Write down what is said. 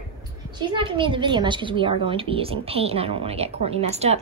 She's not going to be in the video much because we are going to be using paint and I don't want to get Courtney messed up.